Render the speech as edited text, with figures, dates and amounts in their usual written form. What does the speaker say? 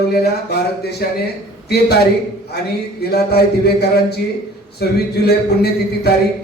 भारत देशाने ती तारीख आणि लीलाताई दिवेकरांची 26 जुलै पुण्यतिथी तारीख.